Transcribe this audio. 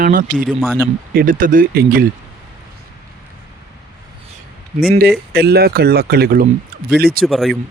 തീരുമാനം എടുത്തത് എങ്കിൽ നിന്റെ എല്ലാ കള്ളക്കളികളും വിളിച്ചു പറയും.